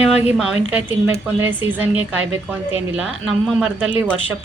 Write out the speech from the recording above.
ಸಾಮಾನ್ಯವಾಗಿ ಮಾವಿನಕಾಯಿ ತಿನ್ನಬೇಕು ಅಂದರೆ ಸೀಸನ್ಗೆ ಕಾಯಬೇಕು ಅಂತೇನಿಲ್ಲ. ನಮ್ಮ ಮರದಲ್ಲಿ ವರ್ಷ.